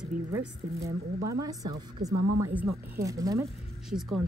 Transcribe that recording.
To be roasting them all by myself because my mama is not here at the moment. She's gone.